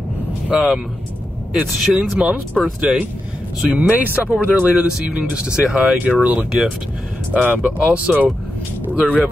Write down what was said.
It's Shaylene's mom's birthday, so you may stop over there later this evening just to say hi, give her a little gift. But also, there we have